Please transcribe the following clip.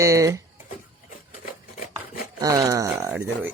ആ, അടിച്ചു പോയി.